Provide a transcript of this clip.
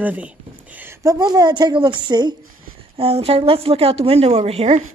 But we'll take a look-see. In fact, let's look out the window over here.